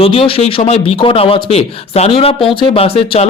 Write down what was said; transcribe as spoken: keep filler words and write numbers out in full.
যদিও সেই সময় বিকট আওয়াজ পেয়ে স্থানীয়রা পৌঁছে বাসের চালক।